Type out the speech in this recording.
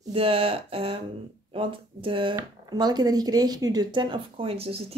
Want de mannelijke energie krijgt nu de Ten of Coins, dus de